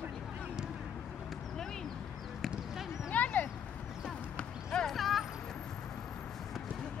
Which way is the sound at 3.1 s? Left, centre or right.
Left.